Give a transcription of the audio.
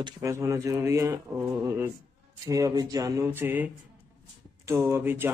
के पास होना ज़रूरी है। और थे अभी जानू थे, तो अभी।